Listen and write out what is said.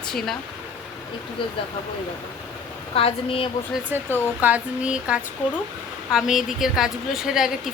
না, একটু তো দেখাবো। এই দেখো কাজ নিয়ে বসেছে, তো ও কাজ নিয়ে কাজ করুক, আমি এদিকের কাজগুলো সেরে আগে।